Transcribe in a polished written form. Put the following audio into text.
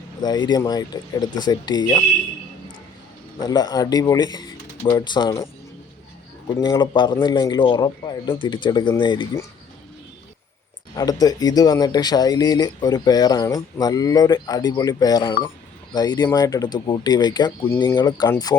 ധൈര്യമായിട്ട് എടുത്ത് സെറ്റ് ചെയ്യുക. നല്ല അടിപൊളി ബേഡ്സാണ്. കുഞ്ഞുങ്ങൾ പറന്നില്ലെങ്കിലും ഉറപ്പായിട്ടും തിരിച്ചെടുക്കുന്നതായിരിക്കും. അടുത്ത് ഇത് വന്നിട്ട് ശൈലിയിൽ ഒരു പെയറാണ്. നല്ലൊരു അടിപൊളി പെയറാണ്. ധൈര്യമായിട്ടെടുത്ത് കൂട്ടി വയ്ക്കാം. കുഞ്ഞുങ്ങൾ കൺഫേം.